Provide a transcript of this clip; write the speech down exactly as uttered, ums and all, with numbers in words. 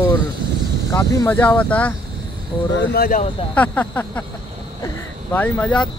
और काफ़ी मज़ा आवता और बहुत मजा आवता। भाई मज़ा।